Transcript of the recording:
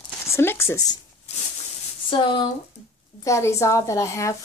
Some mixes. So that is all that I have.